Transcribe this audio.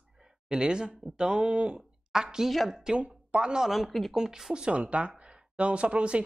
Beleza? Então, aqui já tem um panorâmico de como que funciona, tá? Então, só para você